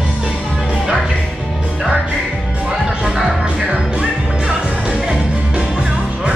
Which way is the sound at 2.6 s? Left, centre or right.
Centre.